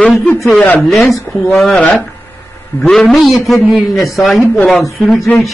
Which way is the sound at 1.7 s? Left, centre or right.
Centre.